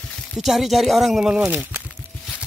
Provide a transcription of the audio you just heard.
Dicari-cari orang teman-teman ya.